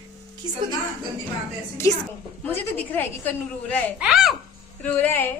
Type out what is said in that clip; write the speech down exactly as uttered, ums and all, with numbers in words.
किसको गंदी बात है? किस मुझे तो दिख रहा है कि कन्नू रो रहा है, रो रहा है।